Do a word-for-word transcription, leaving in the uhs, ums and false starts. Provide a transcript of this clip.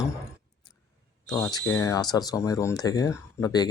তো আজকে আসার সময় রুম থেকে আমরা।